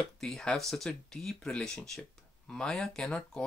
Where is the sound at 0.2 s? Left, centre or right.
Centre.